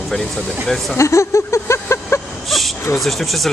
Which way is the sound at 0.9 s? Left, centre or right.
Left.